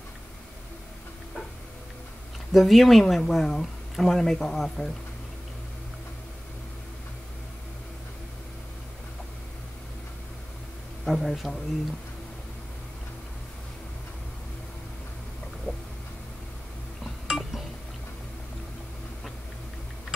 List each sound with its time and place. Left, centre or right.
2.5 s speech: centre
11.1 s speech: centre
15.7 s a sound: left
17.0 s clink: centre